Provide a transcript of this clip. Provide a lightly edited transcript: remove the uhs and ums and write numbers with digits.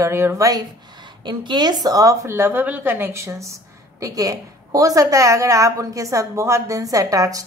Your wife in case of lovable connections, ठीक है। हो सकता है अगर आप उनके साथ बहुत दिन से अटैच।